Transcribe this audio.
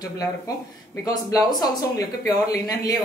இருக்கும். Because blouse also உங்களுக்கு pure லினன்லேயே.